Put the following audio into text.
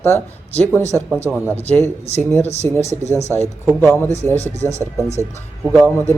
आता जे कोणी सरपंच होणार, जे सिनियर सिटिझन्स आहेत, खूप गावामध्ये सिनियर सिटीजन सरपंच आहेत, खूप गावामध्ये.